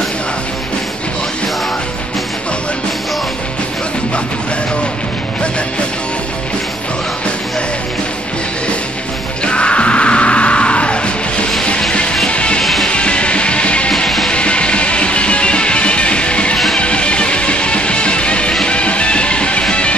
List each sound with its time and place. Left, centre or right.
9.4 s music: left
14.0 s music: centre
14.3 s music: left